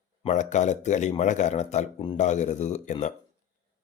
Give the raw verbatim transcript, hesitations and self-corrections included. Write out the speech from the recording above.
മഴക്കാലത്ത് അല്ലെങ്കിൽ മഴ കാരണത്താൽ ഉണ്ടാകരുത് എന്ന്.